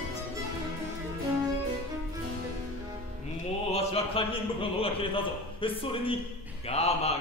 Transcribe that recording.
もうわしは堪忍袋のが切れたぞ。それに我慢。